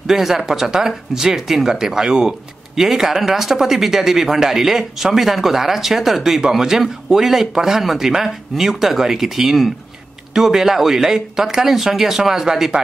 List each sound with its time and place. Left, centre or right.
0.0 s speech: centre